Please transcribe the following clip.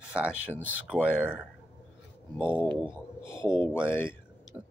Fashion Square, Mole, Hallway.